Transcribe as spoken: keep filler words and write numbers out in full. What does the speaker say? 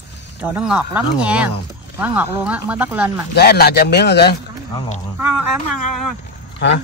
Trời, nó ngọt lắm nha. Quá ngọt luôn á, mới bắt lên mà. Cái anh làm cho em miếng rồi kìa. Nó ngọt. Không, em ăn ăn. Hả?